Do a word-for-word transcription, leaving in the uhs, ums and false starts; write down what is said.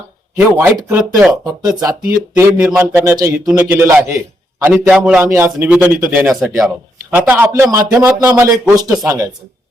हे वाईट कृत्य फक्त जातीय तेढ निर्माण करण्याच्या हेतून केलेलं आहे आणि त्यामुळे आम्ही आज निवेदन इथं देण्यासाठी आलो. आता आपल्या माध्यमातून आम्हाला एक गोष्ट सांगायचं.